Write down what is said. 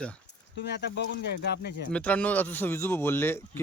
तुम्ही आता बघून घ्या गापण्याच्या. मित्रांनो, आता जसं विजूभाऊ बोलले की.